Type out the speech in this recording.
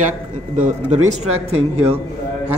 The racetrack thing here has